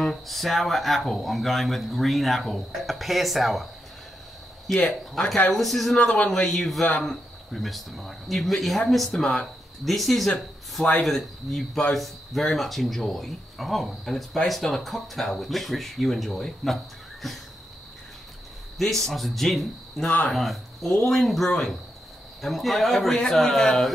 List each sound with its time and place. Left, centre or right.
0.0 s speech: centre
4.7 s speech: centre
5.9 s speech: centre
6.4 s speech: centre
18.8 s speech: centre
20.1 s speech: left
20.3 s speech: centre